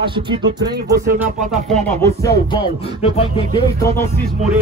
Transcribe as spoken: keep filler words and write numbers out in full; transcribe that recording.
Acho que do trem você não é a plataforma, você é o vão. Deu pra entender? Então não se esmureça.